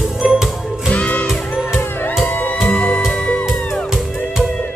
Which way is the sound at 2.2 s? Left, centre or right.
Left.